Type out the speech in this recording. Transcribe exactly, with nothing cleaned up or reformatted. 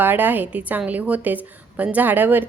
वाढ आहे ती चांगली होतेच, पण झाडावर.